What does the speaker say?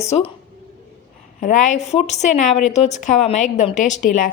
શું રાઈ ફૂટશે ને આપણે તો જ ખાવામાં એકદમ ટેસ્ટી લાગશે.